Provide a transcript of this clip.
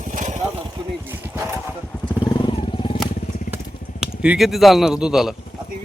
ही किती चालणार दुधाला? आता.